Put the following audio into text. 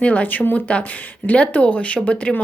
Чому так? Для того, щоб отримати.